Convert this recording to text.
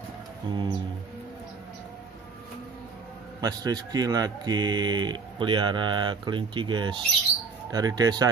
Mas Rizky lagi pelihara kelinci guys, dari desa.